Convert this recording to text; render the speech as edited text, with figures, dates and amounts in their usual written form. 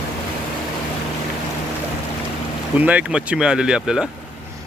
पुन्हा एक मच्छी मिळालेली आहे आपल्याला.